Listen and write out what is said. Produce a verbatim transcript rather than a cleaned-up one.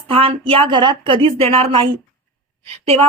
स्थान या घरात कधीच देणार नाही. तेव्हा.